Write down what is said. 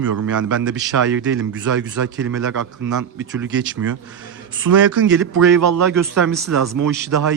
Yani ben de bir şair değilim. Güzel güzel kelimeler aklımdan bir türlü geçmiyor. Sunay Akın gelip burayı vallahi göstermesi lazım. O işi daha